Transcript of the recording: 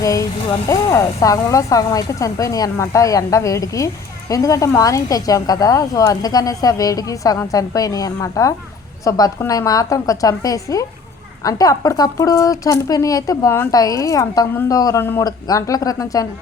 5 అంటే సగంలో సగం అయితే చనిపోయినాయి అనమాట ఎండ వేడికి. ఎందుకంటే మార్నింగ్ తెచ్చాం కదా, సో అందుకనేసి ఆ వేడికి సగం చనిపోయినాయి అనమాట. సో బతుకున్నాయి మాత్రం ఇంకా చంపేసి, అంటే అప్పటికప్పుడు చనిపోయినాయి అయితే బాగుంటాయి. అంతకుముందు 2-3 గంటల క్రితం.